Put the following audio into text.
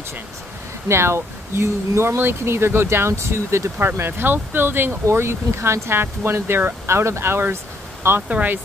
Now, you normally can either go down to the Department of Health building or you can contact one of their out-of-hours authorized